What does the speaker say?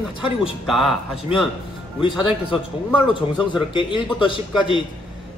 차리고 싶다 하시면 우리 사장님께서 정말로 정성스럽게 1부터 10까지.